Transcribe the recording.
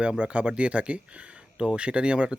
আমরা খাবার দিয়ে থাকি। তো সেটা নিয়ে আমরা একটা।